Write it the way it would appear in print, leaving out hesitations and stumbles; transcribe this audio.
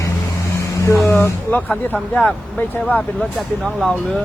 คือรถคันที่ทำยากไม่ใช่ว่าเป็นรถญาติพี่น้องเราหรือ